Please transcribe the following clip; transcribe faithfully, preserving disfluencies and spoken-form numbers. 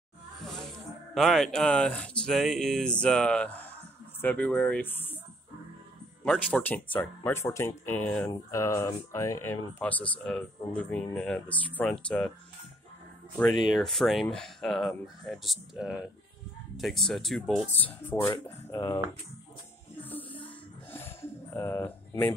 All right, uh, today is uh, February, March fourteenth, sorry, March fourteenth, and um, I am in the process of removing uh, this front uh, radiator frame. Um, it just uh, takes uh, two bolts for it. Um, uh, main